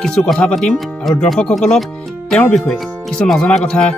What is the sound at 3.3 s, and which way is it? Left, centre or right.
Speech, centre.